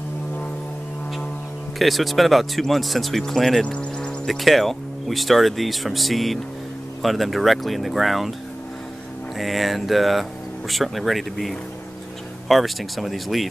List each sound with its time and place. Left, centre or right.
1.8 s speech: centre
3.6 s music: centre
4.3 s speech: centre
9.4 s speech: centre